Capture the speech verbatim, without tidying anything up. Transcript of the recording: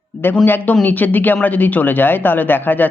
দেখুন, একদম নিচের দিকে আমরা যদি চলে যাই তাহলে দেখা যাচ্ছে।